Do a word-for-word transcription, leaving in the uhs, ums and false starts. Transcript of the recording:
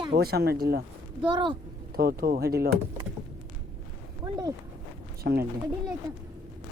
ও সামনে দিল। ধরো। থো থো হে দিল। কোনটি? সামনে দিল। দিলে তো।